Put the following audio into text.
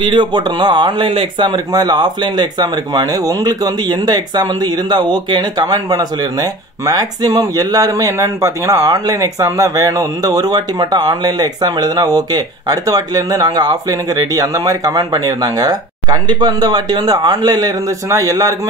Video போட்டிருந்தோம், ஆன்லைன்ல exam இருக்குமா இல்ல ஆஃப்லைன்ல எக்ஸாம் இருக்குமான்னு. உங்களுக்கு வந்து எந்த எக்ஸாம் வந்து இருந்தா ஓகேன்னு கமெண்ட் பண்ண சொல்லியிருந்தேன். மேக்ஸிமம் எல்லாருமே என்னன்னு பாத்தீங்கன்னா ஆன்லைன் எக்ஸாம் தான் வேணும், இந்த ஒரு வாட்டி மட்டும் ஆன்லைன்ல எக்ஸாம் எழுதுனா ஓகே, அடுத்த வாட்டில இருந்து நாங்க ஆஃப்லைனுக்கு ரெடி, அந்த மாதிரி கமெண்ட் பண்ணியிருந்தாங்க. கண்டிப்பா இந்த வாட்டி வந்து ஆன்லைன்ல இருந்துச்சுன்னா எல்லாருக்குமே